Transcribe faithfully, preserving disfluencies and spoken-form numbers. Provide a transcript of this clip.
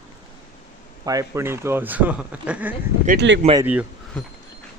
પાઇપણી તો કેટલીક માર્યું.